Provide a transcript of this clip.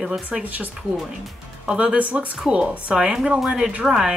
It looks like it's just pooling. Although this looks cool, so I am gonna let it dry.